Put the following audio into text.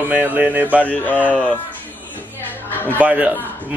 Man, letting everybody invited.